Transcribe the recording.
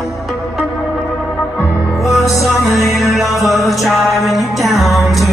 Was some little lover driving you down to.